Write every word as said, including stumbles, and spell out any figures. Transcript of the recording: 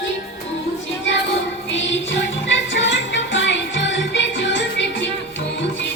পৌঁছে যাব এই ছোট্ট ছোট্ট পায়ে চলতে চলতে ঠিক পৌঁছে।